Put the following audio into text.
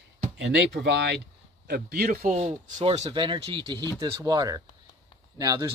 And they provide a beautiful source of energy to heat this water. Now, there's